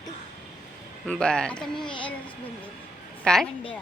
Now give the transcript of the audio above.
बर. आता मी यालाच बनवेल. काय? मंडेला.